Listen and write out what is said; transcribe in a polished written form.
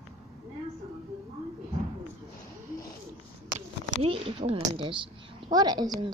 Who even wonders what is in